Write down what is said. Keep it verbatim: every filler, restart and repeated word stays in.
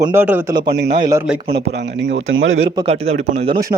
கொண்டாடுற விதத்தில் பண்ணீங்கன்னா எல்லாரும் லைக் பண்ண போகிறாங்க. நீங்கள் ஒருத்தங்க மேலே வெறுப்பை காட்டி தான் அப்படி பண்ணுவாங்க. தனுஷ்.